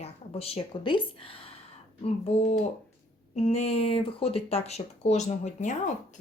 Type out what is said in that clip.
Або ще кудись, бо не виходить так, щоб кожного дня от.